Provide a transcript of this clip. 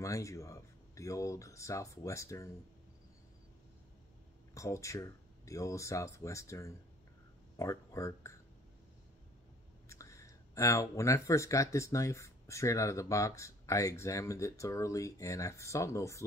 Reminds you of the old Southwestern culture, the old Southwestern artwork. Now, when I first got this knife straight out of the box, I examined it thoroughly and I saw no flaws.